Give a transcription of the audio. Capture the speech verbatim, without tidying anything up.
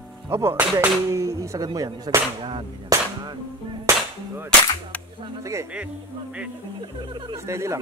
Opo, hindi, i- isagad mo yan. Isagad mo yan. Ganyan. Good. Sige. Miss, miss. Steady lang.